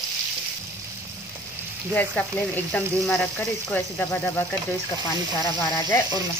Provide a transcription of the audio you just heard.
Gas का flame एकदम धीमा रखकर इसको ऐसे दबा दबा कर जो इसका पानी सारा बाहर आ जाए और।